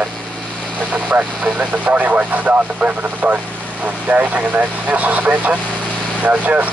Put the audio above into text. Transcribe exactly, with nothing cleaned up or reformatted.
Just practicing, let the body weight start the movement of the boat, engaging in that new suspension. Now just